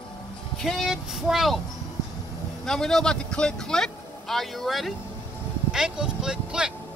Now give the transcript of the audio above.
Kid Pro. Now we know about the click, click. Are you ready? Ankles click, click.